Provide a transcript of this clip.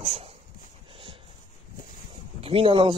Gmina nam.